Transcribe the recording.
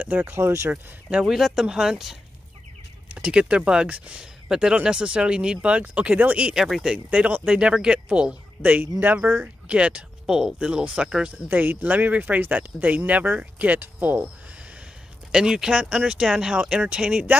Their closure. Now we let them hunt to get their bugs, but they don't necessarily need bugs. Okay, they'll eat everything. They never get full. They never get full, the little suckers. Let me rephrase that. They never get full. And you can't understand how entertaining.